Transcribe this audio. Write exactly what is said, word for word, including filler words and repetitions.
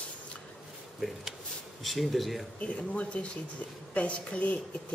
Bene, in sintesi. Eh. Molto in sintesi. Basically, it.